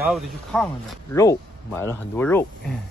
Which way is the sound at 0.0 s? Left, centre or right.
Centre.